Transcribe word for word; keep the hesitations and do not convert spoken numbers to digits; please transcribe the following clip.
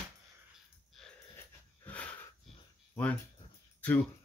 One, two.